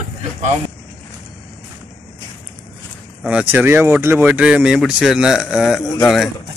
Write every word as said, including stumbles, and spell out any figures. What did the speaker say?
ആണോ? ചെറിയ ബോട്ടിൽ പോയിട്ട് മീൻ പിടിച്ചു വരുന്ന ആ, ഇതാണ്.